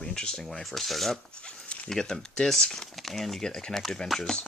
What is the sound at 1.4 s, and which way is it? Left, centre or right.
Dog, left.